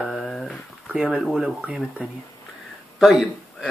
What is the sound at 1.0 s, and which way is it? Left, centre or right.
Speech, centre.